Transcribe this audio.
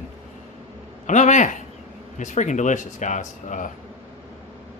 I'm not mad. It's freaking delicious, guys.